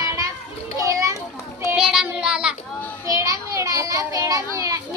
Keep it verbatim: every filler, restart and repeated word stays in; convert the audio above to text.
पेढा पेढा मिळाला, पेढा मिळाला, पेढा मिळाला.